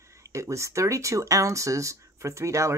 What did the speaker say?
It was 32 ounces for $3.